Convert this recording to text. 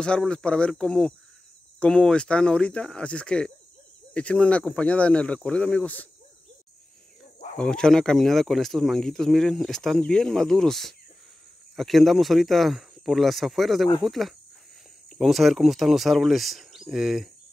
Árboles para ver cómo están ahorita. Así es que échenme una acompañada en el recorrido, amigos. Vamos a echar una caminada con estos manguitos, miren, están bien maduros. Aquí andamos ahorita por las afueras de Huejutla. Vamos a ver cómo están los árboles.